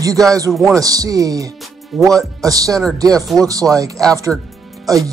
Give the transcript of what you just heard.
You guys would want to see what a center diff looks like after a